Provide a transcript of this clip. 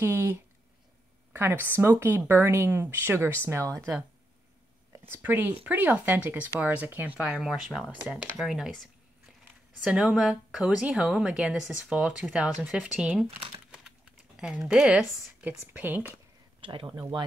Kind of smoky, burning sugar smell. It's pretty authentic as far as a campfire marshmallow scent. Very nice. Sonoma Cozy Home. Again, this is fall 2015. And this, it's pink, which I don't know why.